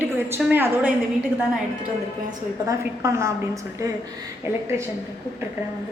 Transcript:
வீட்டுக்கு வச்சோமே, அதோட இந்த வீட்டுக்கு தான் நான் எடுத்துகிட்டு வந்திருக்கேன். ஸோ இப்போ தான் ஃபிட் பண்ணலாம் அப்படின்னு சொல்லிட்டு எலக்ட்ரிஷியன் கூப்பிட்ருக்கிறேன். வந்து.